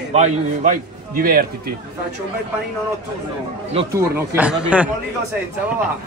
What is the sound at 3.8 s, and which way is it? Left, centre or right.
Speech, centre.